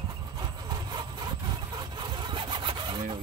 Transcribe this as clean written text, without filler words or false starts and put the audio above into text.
And then